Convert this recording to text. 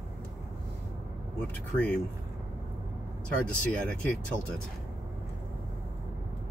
Whipped cream. It's hard to see it. I can't tilt it.